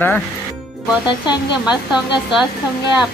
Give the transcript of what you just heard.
बहुत अच्छे होंगे, मस्त होंगे, स्वस्थ होंगे आप।